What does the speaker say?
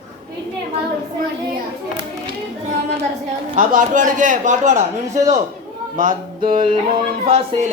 ആ പാട്ട് പാടിക്കേ, പാട്ട് പാടാ. നുൻഷദോ മദ്ദുൽ മുൻഫസിൽ.